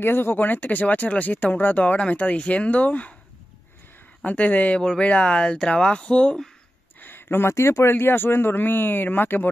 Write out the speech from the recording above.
Aquí os dejo con este que se va a echar la siesta un rato ahora, me está diciendo. Antes de volver al trabajo. Los mastines por el día suelen dormir más que por